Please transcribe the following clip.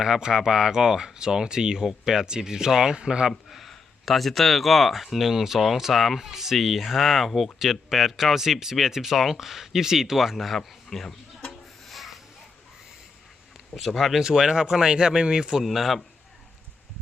นะครับ capa ก็2 4 6 8 10 12นะครับ ทรานซิสเตอร์ก็1 2 3 4 5 6 7 8 9 10 11 12 24 ตัวนะครับนี่ครับ สภาพยังสวยนะครับ ข้างในแทบไม่มีฝุ่นนะครับ